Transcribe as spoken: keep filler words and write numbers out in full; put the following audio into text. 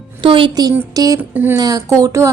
তো এই তিনটে কৌটো।